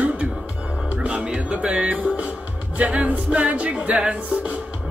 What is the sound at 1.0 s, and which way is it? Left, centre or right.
Music, right.